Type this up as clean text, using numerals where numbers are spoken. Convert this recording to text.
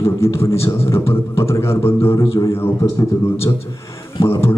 गीत पनि छ र पत्रकार बन्धुहरू जो यहाँ उपस्थित हुनुहुन्छ, मलाई पूर्ण।